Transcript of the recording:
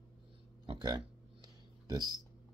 Okay, this.